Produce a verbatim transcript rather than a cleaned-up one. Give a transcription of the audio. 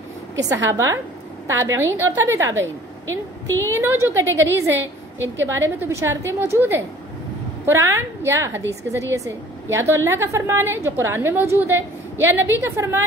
कि सहाबा, ताबईन और तबे ताबईन, इन तीनों जो कैटेगरीज हैं इनके बारे में तो बिशारतें मौजूद हैं कुरान या हदीस के ज़रिए से। या तो अल्लाह का फरमान है जो कुरान में मौजूद है, या नबी का फरमान।